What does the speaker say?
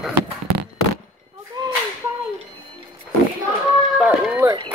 Okay, bye. But look.